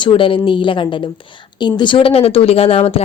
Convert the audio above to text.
ചൂടനും നീലകണ്ഠനും. ഇന്ദുചൂഡൻ എന്ന തൂലികാനാമത്തിൽ.